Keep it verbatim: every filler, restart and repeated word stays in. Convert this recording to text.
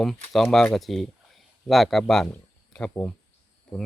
ผมสองบ่าวกะสี ลากกลับบ้านครับผม ผล